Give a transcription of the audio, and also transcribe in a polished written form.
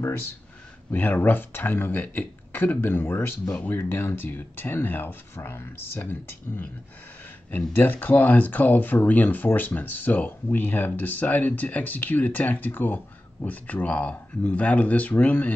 We had a rough time of it. It could have been worse, but we're down to 10 health from 17. And Deathclaw has called for reinforcements, so we have decided to execute a tactical withdrawal. Move out of this room.